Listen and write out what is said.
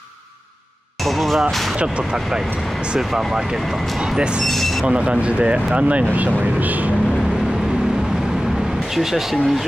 ここがちょっと高いスーパーマーケットです。こんな感じで案内の人もいるし、駐車して20